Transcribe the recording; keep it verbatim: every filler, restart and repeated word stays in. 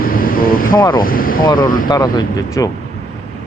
그 평화로, 평화로를 따라서 이제 쭉.